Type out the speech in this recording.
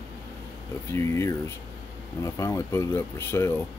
a few years. When I finally put it up for sale,